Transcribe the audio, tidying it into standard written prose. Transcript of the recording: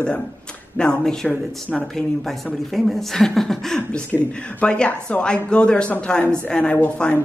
Them. Now, make sure that it's not a painting by somebody famous. I'm just kidding. But yeah, so I go there sometimes and I will find